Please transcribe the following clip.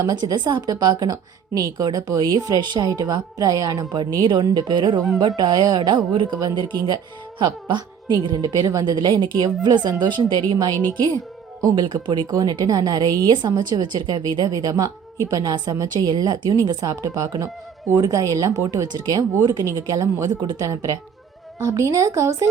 சமைச்சதை சாப்பிட்டு பார்க்கணும். நீ கூட போய் ஃப்ரெஷ் ஆயிட்டு வா. பிரயாணம் பண்ணி ரெண்டு பேரும் ரொம்ப டயர்டாக ஊருக்கு வந்திருக்கீங்க. அப்பா, நீங்கள் ரெண்டு பேரும் வந்ததில் எனக்கு எவ்வளோ சந்தோஷம் தெரியுமா? இன்னைக்கு உங்களுக்கு பிடிக்கும்னுட்டு நான் நிறைய சமைச்சு வச்சிருக்கேன் வித விதமாக. இப்போ நான் சமைச்ச எல்லாத்தையும் நீங்கள் சாப்பிட்டு பார்க்கணும். ஊறுகாய் எல்லாம் போட்டு வச்சிருக்கேன். ஊருக்கு நீங்கள் கிளம்பும் போது கொடுத்து அனுப்புகிறேன் அப்படின்னு.